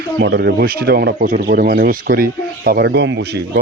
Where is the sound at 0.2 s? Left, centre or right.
Right.